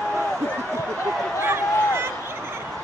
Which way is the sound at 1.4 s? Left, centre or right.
Right.